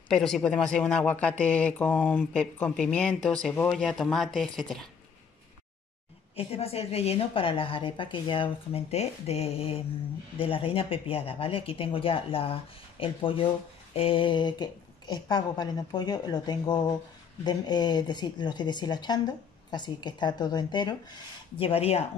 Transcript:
Pero sí podemos hacer un aguacate con pimiento, cebolla, tomate, etcétera. Este va a ser el relleno para las arepas que ya os comenté de la reina pepiada, ¿vale? Aquí tengo ya el pollo, que es pavo, ¿vale? No es pollo, lo tengo lo estoy deshilachando, casi que está todo entero. Llevaría